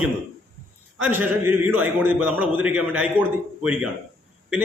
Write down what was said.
അതിനുശേഷം ഇവർ വീണ്ടും ഹൈക്കോടതി പോയി നമ്മളെ ഉപദ്രവിക്കാൻ വേണ്ടി ഹൈക്കോടതി പോയിരിക്കുകയാണ്. പിന്നെ.